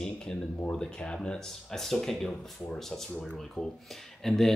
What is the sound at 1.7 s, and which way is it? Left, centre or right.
Speech, centre.